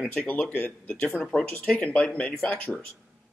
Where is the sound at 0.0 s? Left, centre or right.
Centre.